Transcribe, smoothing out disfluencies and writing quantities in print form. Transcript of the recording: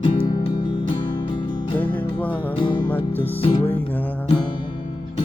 แม้ว่ามันจะสวยงาม